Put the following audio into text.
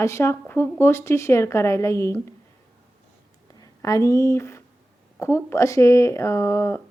अशा खूप गोष्टी शेअर करायला येईन आणि खूप असे.